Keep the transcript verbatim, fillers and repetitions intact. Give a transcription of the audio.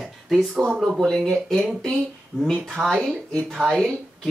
तो इसको हम लोग बोलेंगे anti methyl ethyl.